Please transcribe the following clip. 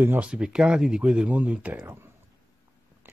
Dei nostri peccati e di quelli del mondo intero.